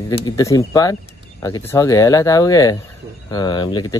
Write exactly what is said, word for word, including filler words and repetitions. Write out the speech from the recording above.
Kita, kita simpan, ha, kita sore lah tahu ke. Ha, bila kita